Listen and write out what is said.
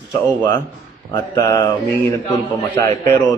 Sa OWWA at humingi ng tulong pamasahe. Pero